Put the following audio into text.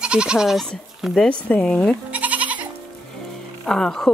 Because this thing